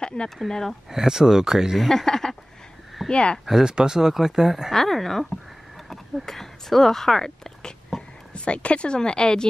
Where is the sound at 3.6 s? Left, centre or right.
Right.